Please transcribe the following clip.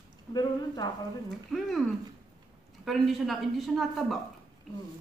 Pero nun, takaw rin, no? Pero hindi siya nataba.